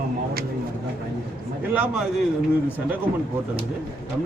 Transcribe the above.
மாவட்டங்கள் மட்டும் தான் பயன்படுத்துமா? இல்லாமல் இது central government portal. இது.